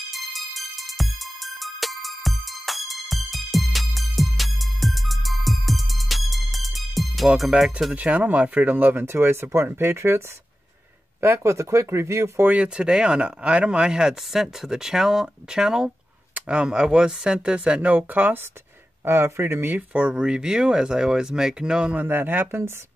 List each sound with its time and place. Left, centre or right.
0.1 s music: centre
7.3 s speech: centre
7.9 s speech: right
12.4 s speech: centre
19.0 s speech: right; by 21.9 s centre
21.9 s speech: right